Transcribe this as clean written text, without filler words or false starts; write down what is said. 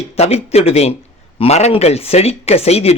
தவிர்த்திடுவேன், மரங்கள் செழிக்க செய்திடுவேன்.